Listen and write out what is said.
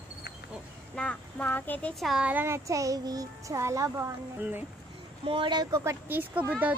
మాకైతే చాలా నచ్చాయి ఇవి, చాలా బాగున్నాయి. మోడల్కి ఒకటి తీసుకోబుద్ధి.